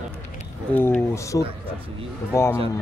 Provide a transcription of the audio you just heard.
Cú sút vòm.